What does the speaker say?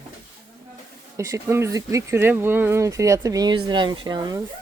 Işıklı müzikli küre, bunun fiyatı 1100 liraymış yalnız.